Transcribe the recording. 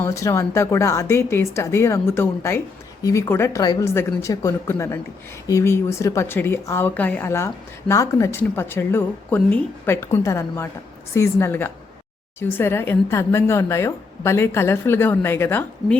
సంవత్సరం అంతా కూడా అదే టేస్ట్, అదే రంగుతో ఉంటాయి. ఇవి కూడా ట్రైబల్స్ దగ్గర నుంచే కొనుక్కున్నానండి. ఇవి ఉసిరి పచ్చడి, ఆవకాయ, అలా నాకు నచ్చిన పచ్చళ్ళు కొన్ని పెట్టుకుంటానన్నమాట సీజనల్గా. చూసారా ఎంత అందంగా ఉన్నాయో, భలే కలర్ఫుల్గా ఉన్నాయి కదా. మీ